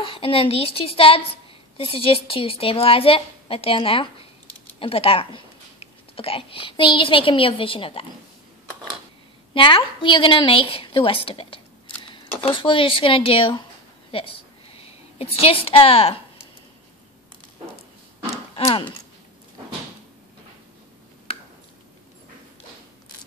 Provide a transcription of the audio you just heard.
And then these two studs, this is just to stabilize it right there now, and put that on. Okay, then you just make a mirror vision of that. Now we are going to make the rest of it. First we're just going to do this. It's just